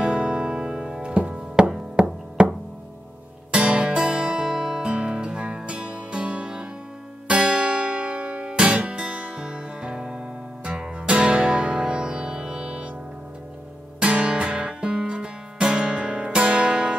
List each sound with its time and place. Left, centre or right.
0.0 s music: centre
3.5 s music: right
13.9 s music: centre